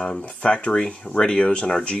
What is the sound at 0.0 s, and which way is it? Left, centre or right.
Speech, left.